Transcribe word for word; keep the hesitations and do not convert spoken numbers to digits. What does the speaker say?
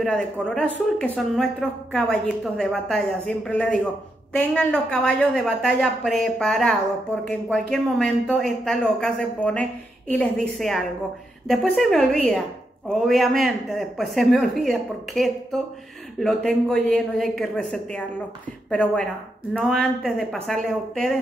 De color azul, que son nuestros caballitos de batalla. Siempre les digo, tengan los caballos de batalla preparados, porque en cualquier momento esta loca se pone y les dice algo. Después se me olvida, obviamente, después se me olvida porque esto lo tengo lleno y hay que resetearlo. Pero bueno, no antes de pasarles a ustedes.